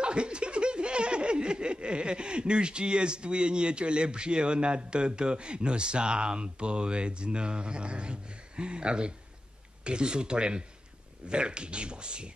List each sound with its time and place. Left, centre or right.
0.0 s snicker: right